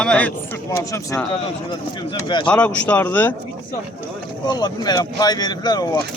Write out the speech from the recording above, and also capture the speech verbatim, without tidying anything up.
Amma heç sürtməmişəm, setlərdən sonra görmüşəm vəhşi. Hara quşlardır? Vallahi bilmirəm, pay veriblər o vaxt.